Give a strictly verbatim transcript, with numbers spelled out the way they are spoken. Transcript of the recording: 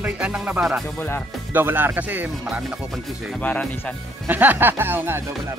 Anong Navara? Double R. Double R kasi marami na ko confuse eh. Navara Nissan. Oo nga, double R.